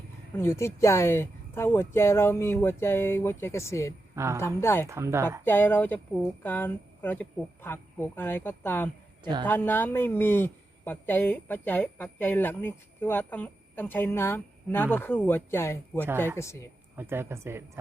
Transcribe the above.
มันอยู่ที่ใจ ถ้าหัวใจเรามีหัวใจเกษตรมันทำได้ ทำได้ ปัจจัยเราจะปลูกผักปลูกอะไรก็ตาม แต่ถ้าน้ำไม่มีปัจจัยหลักนี่คือว่าต้องใช้น้ำน้ำก็คือหัวใจเกษตร หัวใจเกษตร